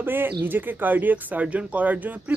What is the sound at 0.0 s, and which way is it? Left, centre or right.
Speech, right.